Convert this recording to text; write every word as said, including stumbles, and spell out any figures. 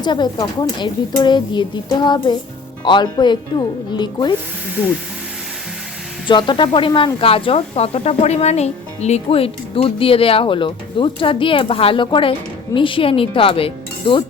যাবে তখন এর ভিতরে দিয়ে দিতে হবে অল্প একটু লিকুইড দুধ। যতটা পরিমাণ গাজর ততটা পরিমাণেই লিকুইড দুধ দিয়ে দেওয়া হলো। দুধটা দিয়ে ভালো করে মিশিয়ে নিতে হবে। দুধ।